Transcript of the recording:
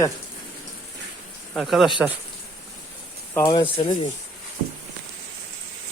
Arkadaşlar. Daha ben size ne diyeyim.